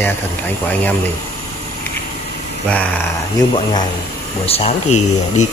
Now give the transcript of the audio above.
Thần thánh của anh em mình. Và như mọi ngày, buổi sáng thì đi.